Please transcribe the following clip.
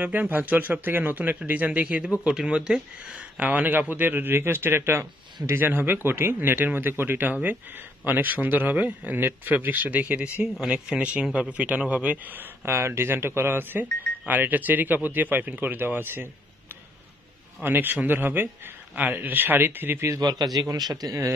Virtual shop থেকে নতুন একটা ডিজাইন দেখিয়ে দেবো কোটির মধ্যে। অনেক আপুদের রিকোয়েস্টের একটা ডিজাইন হবে কোটি, নেটের মধ্যে কোটিটা হবে, অনেক সুন্দর হবে। নেট ফেব্রিক্সটা দেখিয়ে দিছি, অনেক ফিনিশিং ভাবে পিটানো ভাবে ডিজাইনটা করা আছে। আর এটা চেরি কাপড় দিয়ে পাইপিং করে দেওয়া আছে, অনেক সুন্দর হবে। আর এটা শাড়ি, থ্রি পিস, বরকা যে কোনো সাথে।